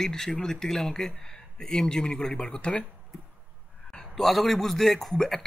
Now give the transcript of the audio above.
সেগুলো দেখতে গেলে আমাকে এমজিএম ইনইকুয়ালিটি বার করতে হবে। তো আশা করি বুঝতে খুব একটা।